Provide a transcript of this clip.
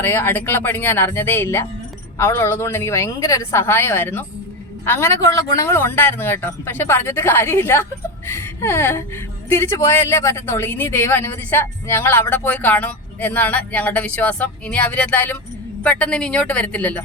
പറയുക, അടുക്കള പണി ഞാൻ അറിഞ്ഞതേ ഇല്ല. അവളുള്ളതുകൊണ്ട് എനിക്ക് ഭയങ്കര ഒരു സഹായമായിരുന്നു. അങ്ങനെയൊക്കെ ഉള്ള ഗുണങ്ങളും ഉണ്ടായിരുന്നു കേട്ടോ. പക്ഷെ പറഞ്ഞിട്ട് കാര്യമില്ല, തിരിച്ചു പോയല്ലേ പറ്റത്തുള്ളൂ. ഇനി ദൈവം അനുവദിച്ച ഞങ്ങൾ അവിടെ പോയി കാണും എന്നാണ് ഞങ്ങളുടെ വിശ്വാസം. ഇനി അവരെന്തായാലും പെട്ടെന്ന് ഇനി ഇങ്ങോട്ട് വരത്തില്ലല്ലോ.